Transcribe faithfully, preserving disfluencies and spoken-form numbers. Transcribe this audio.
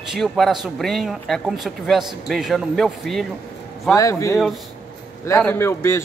Tio para sobrinho, é como se eu estivesse beijando meu filho. Vá leve, com Deus. Leve Cara, meu beijo.